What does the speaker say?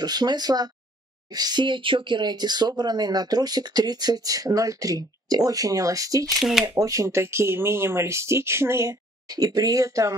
Смысла. Все чокеры эти собраны на тросик 3003. Очень эластичные, очень такие минималистичные. И при этом